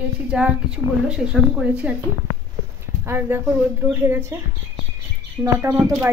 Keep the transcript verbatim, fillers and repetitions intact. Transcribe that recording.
যা কিছু বললো সেসবই করেছি আর কি। আর দেখো রোদ্র উঠে গেছে, নটা মতো।